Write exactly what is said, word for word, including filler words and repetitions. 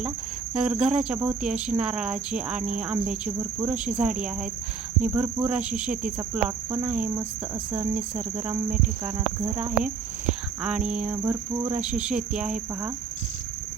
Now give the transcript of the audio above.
तर घराच्या भोवती अशी नारळाची आणि आंब्याची भरपूर अशी झाडी आहेत आणि भरपूर अशी शेतीचा प्लॉट पण आहे. मस्त असं निसर्गरम्य ठिकाणात घर आहे आणि भरपूर अशी शेती आहे पहा.